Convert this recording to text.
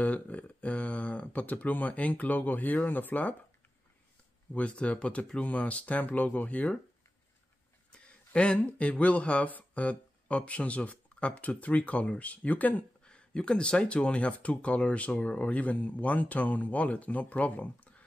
Patepluma ink logo here on the flap with the Patepluma stamp logo here. And it will have options of up to 3 colors. You can decide to only have 2 colors or even 1 tone wallet, no problem.